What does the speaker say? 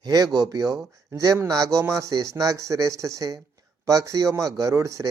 હે ગોપીઓ, જેમ નાગોમાં શેષનાગ શ્રેષ્ઠ છે, પક્ષીઓમાં ગરુડ શ્રેષ્ઠ.